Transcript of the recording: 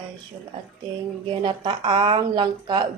Guys, yung ating ginataang langka.